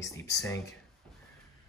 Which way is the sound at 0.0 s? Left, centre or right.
Centre.